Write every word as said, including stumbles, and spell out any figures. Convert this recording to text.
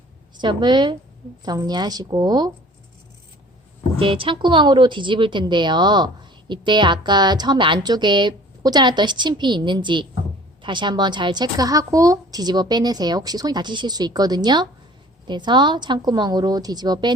시접을 정리하시고 이제 창구멍으로 뒤집을 텐데요. 이때 아까 처음에 안쪽에 꽂아놨던 시침핀이 있는지 다시 한번 잘 체크하고 뒤집어 빼내세요. 혹시 손이 다치실 수 있거든요. 그래서 창구멍으로 뒤집어 빼.